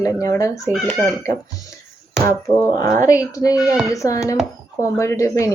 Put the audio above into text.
ഞാൻ അവിടെ സൈഡിൽ കാണിക്കാം. അപ്പോൾ ആ റേറ്റിന് ഈ 5 സാധനം കോംബോ കിട്ടിയപ്പോൾ.